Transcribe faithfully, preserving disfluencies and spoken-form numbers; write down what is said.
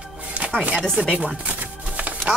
Oh yeah, this is a big one.